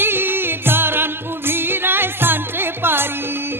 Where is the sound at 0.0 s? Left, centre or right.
Right.